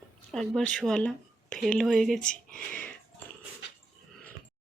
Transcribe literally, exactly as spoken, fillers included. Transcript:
একবার শোয়ালাম, ফেল হয়ে গেছি।